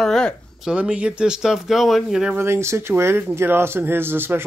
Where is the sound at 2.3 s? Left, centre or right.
Right.